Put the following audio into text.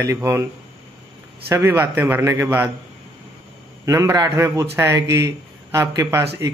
Telephone, सभी बातें भरने के बाद नंबर 8 में पूछा है कि आपके पास।